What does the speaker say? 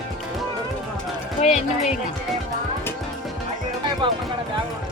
పోయి అన్ని పోయి.